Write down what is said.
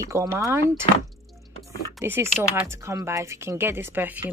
Gourmand. This is so hard to come by. If you can get this perfume,